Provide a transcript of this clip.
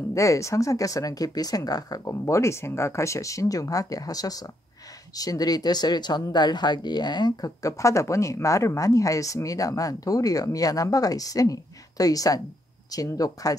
네, 상상께서는 깊이 생각하고 멀리 생각하셔 신중하게 하소서. 신들이 뜻을 전달하기에 급급하다 보니 말을 많이 하였습니다만 도리어 미안한 바가 있으니 더 이상 진독하지.